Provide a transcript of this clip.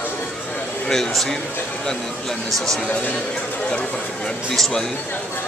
Reducir la necesidad del carro particular, disuadir.